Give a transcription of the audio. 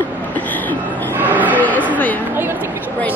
Sí, eso es allá. Oh, you want to take a picture? Right.